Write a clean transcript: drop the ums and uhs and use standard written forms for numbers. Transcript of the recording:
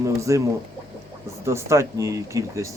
Ми в зиму з достатньої кількості.